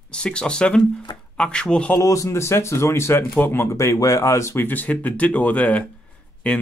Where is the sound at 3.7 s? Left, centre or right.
Left.